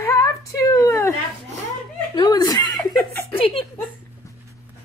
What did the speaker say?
Have to. Is it that bad? It stinks.